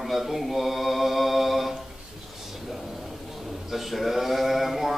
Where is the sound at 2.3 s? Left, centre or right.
Centre.